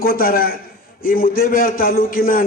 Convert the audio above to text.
ಕೋತಾರ. ಈ ಮುದ್ದೇಬಿಹಾಳ ತಾಲೂಕಿನ.